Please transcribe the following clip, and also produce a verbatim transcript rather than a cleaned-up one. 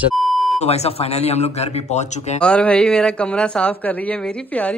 तो भाई साहब फाइनली हम लोग घर भी पहुंच चुके हैं। और भाई मेरा कमरा साफ कर रही है मेरी प्यारी।